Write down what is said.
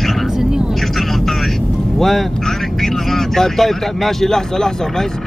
شفت المونتاج؟ وين؟ طيب طيب طيب ماشي، لحظة لحظة ميس.